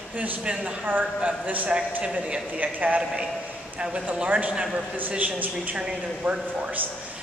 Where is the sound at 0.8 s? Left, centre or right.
Right.